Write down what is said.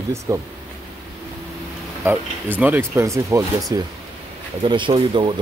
This come. It's not expensive. Hold just here. I'm gonna show you the